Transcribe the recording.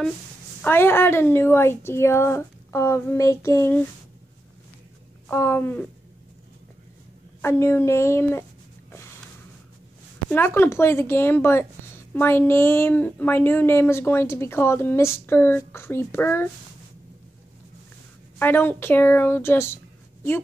I had a new idea of making a new name. I'm not going to play the game, but my new name is going to be called Mr. Creeper. I don't care, just you.